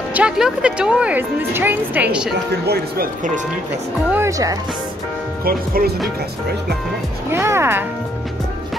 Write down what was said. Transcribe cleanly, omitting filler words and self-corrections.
Jack, look at the doors in this train station. Oh, black and white as well, the colours of Newcastle. Gorgeous. Colours of Newcastle, right? Black and white. Yeah.